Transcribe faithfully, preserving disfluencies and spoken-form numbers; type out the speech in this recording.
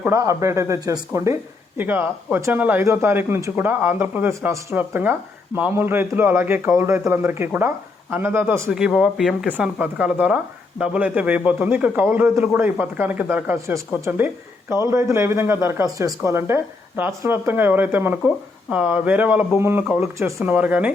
కూడా అప్డేట్ అయితే చేసుకోండి. ఇక వచ్చే నెల ఐదో తారీఖు నుంచి కూడా ఆంధ్రప్రదేశ్ రాష్ట్ర వ్యాప్తంగా మామూలు రైతులు అలాగే కౌలు రైతులందరికీ కూడా అన్నదాత సుఖీభవ, పిఎం కిసాన్ పథకాల ద్వారా డబ్బులు అయితే వేయబోతుంది. ఇక కౌలు రైతులు కూడా ఈ పథకానికి దరఖాస్తు చేసుకోవచ్చండి. కౌలు రైతులు ఏ విధంగా దరఖాస్తు చేసుకోవాలంటే, రాష్ట్ర వ్యాప్తంగా ఎవరైతే మనకు ఆ, వేరే వాళ్ళ భూములను కౌలుకు చేస్తున్నవారు కానీ.